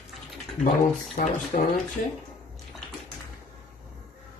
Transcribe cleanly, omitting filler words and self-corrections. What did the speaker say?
Balançar bastante.